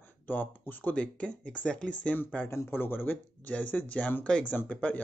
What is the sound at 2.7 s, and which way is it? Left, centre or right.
Speech, left.